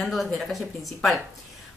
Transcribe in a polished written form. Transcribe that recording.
Desde la calle principal.